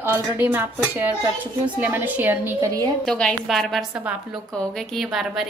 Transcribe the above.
Already मैं आपको share कर चुकी हूँ, इसलिए मैंने शेयर नहीं करी है। तो गाइस बार बार सब आप लोग कहोगे कि ये बार बार।